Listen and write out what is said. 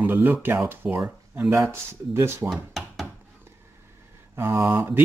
On the lookout for, and that's this one. The